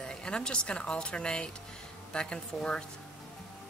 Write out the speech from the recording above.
And I'm just going to alternate back and forth.